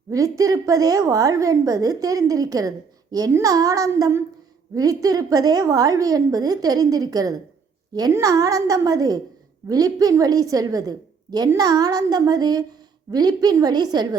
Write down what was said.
விழித்திருப்பதே வாழ்வு என்பது தெரிந்திருக்கிறது. என்ன ஆனந்தம்! விழித்திருப்பதே வாழ்வு என்பது தெரிந்திருக்கிறது. என்ன ஆனந்தம் அது! விழிப்பின் வழி செல்வது. என்ன ஆனந்தம் அது! விழிப்பின் வழி செல்வது.